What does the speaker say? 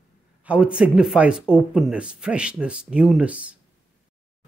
How it signifies openness, freshness, newness.